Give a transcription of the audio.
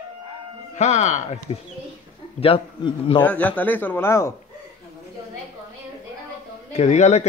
Ja. Ya, no. Ya está listo el volado. Yo no he comido, usted no me tomé. Que dígale que.